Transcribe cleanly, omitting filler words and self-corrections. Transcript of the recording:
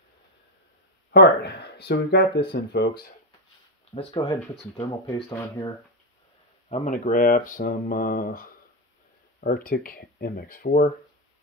All right, so we've got this in, folks. Let's go ahead and put some thermal paste on here. I'm going to grab some Arctic MX4.